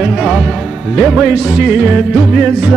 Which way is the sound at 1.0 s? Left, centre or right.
Centre.